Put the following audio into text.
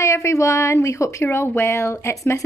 Hi everyone, we hope you're all well. It's Mrs.